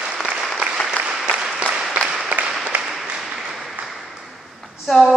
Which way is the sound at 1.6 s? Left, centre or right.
Right.